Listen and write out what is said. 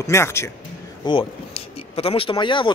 Мягче. Вот. Потому что моя вот.